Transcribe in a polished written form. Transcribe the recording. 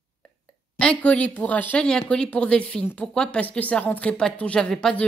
Un colis pour Rachel et un colis pour Delphine. Pourquoi? Parce que ça rentrait pas tout. J'avais pas de